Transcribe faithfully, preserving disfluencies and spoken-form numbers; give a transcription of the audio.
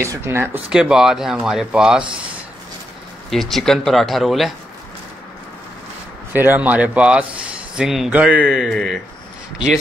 सुटना है। उसके बाद है हमारे पास ये चिकन पराठा रोल है। फिर है हमारे पास जिंगर, ये।